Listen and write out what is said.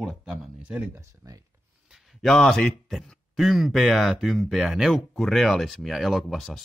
Kuule tämän, niin selitä se meille. Ja sitten tympeää, tympeää neukkurealismia elokuvassa.